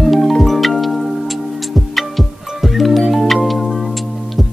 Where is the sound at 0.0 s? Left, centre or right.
Centre.